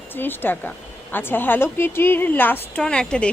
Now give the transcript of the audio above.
30 টাকা। আচ্ছা, hello কিটির last on একটা।